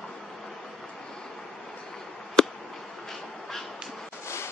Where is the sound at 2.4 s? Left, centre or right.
Centre.